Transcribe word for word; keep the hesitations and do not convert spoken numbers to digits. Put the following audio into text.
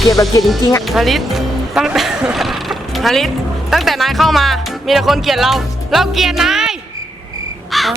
เกลียดแบบเกลียดจริงๆอะ ฮาริสตั้งแต่ ฮาริสตั้งแต่นายเข้ามา มีแต่คนเกลียดเรา เราเกลียดนาย